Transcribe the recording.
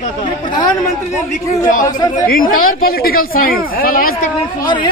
प्रधानमंत्री ने लिखे हुए भाषण से entire political science आज तक नहीं। और।